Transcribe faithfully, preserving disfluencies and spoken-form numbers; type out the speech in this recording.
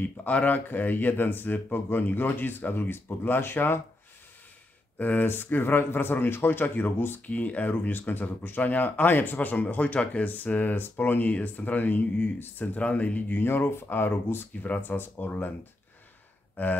Arak, jeden z Pogoni Grodzisk, a drugi z Podlasia. Wraca również Chojczak i Roguski, również z końca wypuszczania. A nie, przepraszam, Chojczak z, z Polonii, z Centralnej, z Centralnej Ligi Juniorów, a Roguski wraca z Orlęt.